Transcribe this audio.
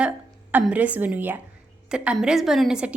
आमरस बनवूया. तर आमरस बनवण्यासाठी.